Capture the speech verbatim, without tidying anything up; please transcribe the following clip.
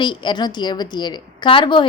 இரநூத்தி எழுபத்தி ஏழு. கார்போ.